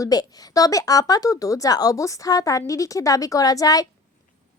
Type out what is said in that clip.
তবে আপাতত যা অবস্থা তার নিরিখে দাবি করা যায়।